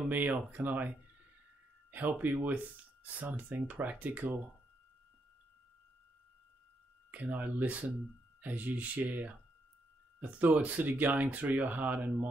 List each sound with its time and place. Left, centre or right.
0.1 s speech: right
7.1 s speech: right
10.4 s speech: right